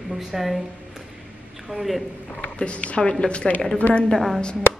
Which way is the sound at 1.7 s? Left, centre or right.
Right.